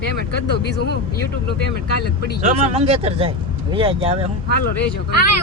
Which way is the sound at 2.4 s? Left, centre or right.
Right.